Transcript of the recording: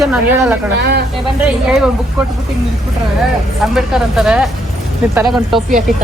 ನಾನು ಹೇಳಲ್ಲ ಕಣ. ಕೈಗೆ ಒಂದು ಬುಕ್ ಕೊಟ್ಬಿಟ್ಟು ಹಿಂಗೆ ನಿಲ್ಸ್ಬಿಟ್ರೆ ಅಂಬೇಡ್ಕರ್ ಅಂತಾರೆ. ನಿನ್ ತಲೆಗೊಂದು ಟೋಪಿ ಹಾಕಿ.